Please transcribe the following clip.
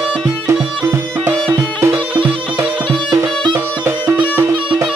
(no speech)